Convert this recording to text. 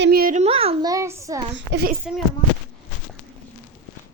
İstemiyorumu anlarsın. Efe, istemiyorum.